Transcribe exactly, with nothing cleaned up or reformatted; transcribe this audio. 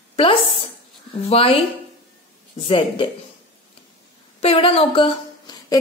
Plus Y Z. ഇപ്പൊ ഇവിടെ നോക്ക്.